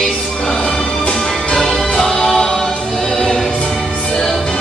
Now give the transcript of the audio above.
From the Father's.